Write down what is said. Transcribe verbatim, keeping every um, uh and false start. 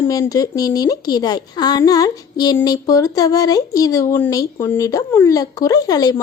என்று நீ நினைக்கிறாய். ஆனால் என்னை பொறுத்தவரை இது உன்னை உன்னிடம் உள்ள குறைகளை.